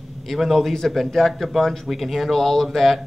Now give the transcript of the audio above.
Even though these have been decked a bunch, we can handle all of that.